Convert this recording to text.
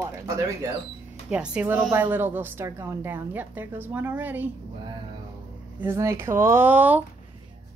Water. Oh, there we go. Yeah, see, little by little they'll start going down. Yep, there goes one already. Wow. Isn't it cool?